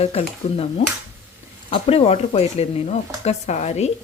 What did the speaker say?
కలుపుకుందాము. అప్పుడే వాటర్ పోయట్లేదు నేను, ఒక్కసారి.